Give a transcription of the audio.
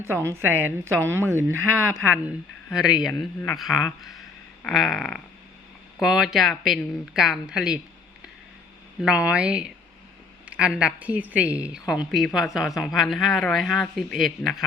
225,000 เหรียญนะคะ ก็จะเป็นการผลิต น้อย อันดับที่ 4 ของปีพ.ศ. 2551 นะคะ